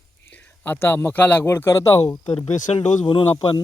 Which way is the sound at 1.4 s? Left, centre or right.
Left.